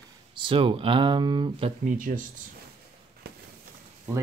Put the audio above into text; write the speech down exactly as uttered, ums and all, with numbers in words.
So, um, let me just lay